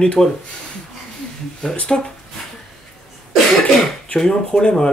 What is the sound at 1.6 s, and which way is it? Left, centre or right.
Speech, left.